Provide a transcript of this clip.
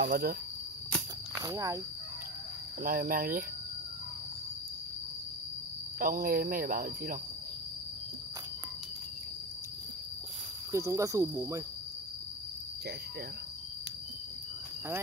Vào chứ. Đúng rồi. Này mang gì? Ông nghe mẹ bảo gì đâu. Cứ chúng ta sủ bố mày. Trẻ trẻ.